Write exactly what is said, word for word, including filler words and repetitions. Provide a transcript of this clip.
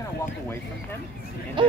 Walk away from him.